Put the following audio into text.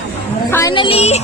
Finally.